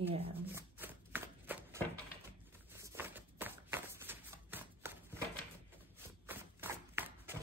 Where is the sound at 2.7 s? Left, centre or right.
Centre.